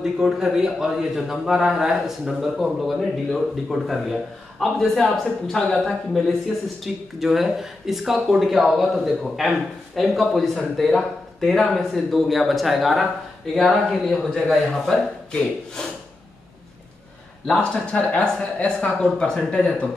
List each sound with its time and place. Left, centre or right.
0.0 s a man's voice: centre
17.6 s speech: left